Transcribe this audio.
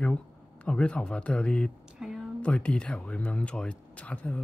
好，我啲頭髮都有啲都係 detail 咁樣再紮。